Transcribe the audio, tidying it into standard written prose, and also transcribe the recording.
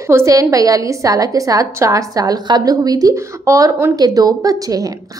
हुसैन 42 साल के साथ 4 साल कबल हुई थी और उनके 2 बच्चे हैं।